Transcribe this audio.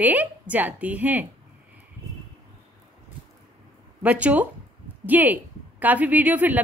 ले जाती हैं। बच्चों, ये काफ़ी वीडियो फिर।